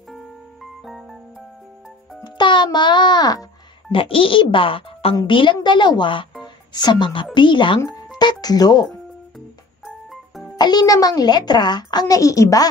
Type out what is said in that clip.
Tama! Naiiba ang bilang dalawa sa mga bilang tatlo. Alin namang letra ang naiiba?